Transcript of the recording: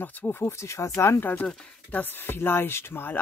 Noch 2,50 Versand, also das vielleicht mal.